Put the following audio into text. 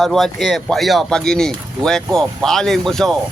Ruan A Pak Ya pagi ni. Dua ekor paling besar.